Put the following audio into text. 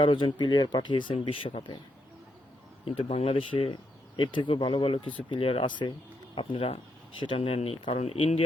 11 জন player পাঠিয়েছেন বিশ্বকাপে, কিন্তু বাংলাদেশে এর থেকেও ভালো ভালো কিছু প্লেয়ার আছে, আপনারা সেটা নেননি। কারণ ইন্ডিয়া।